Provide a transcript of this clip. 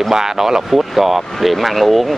Ba đó là food court, điểm ăn uống.